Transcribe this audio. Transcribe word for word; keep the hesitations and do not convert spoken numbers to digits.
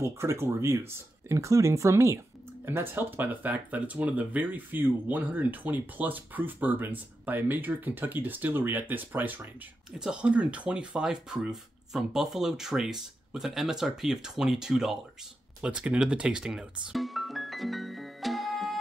Critical reviews, including from me. And that's helped by the fact that it's one of the very few one hundred twenty plus proof bourbons by a major Kentucky distillery at this price range. It's a hundred twenty-five proof from Buffalo Trace with an M S R P of twenty-two dollars. Let's get into the tasting notes.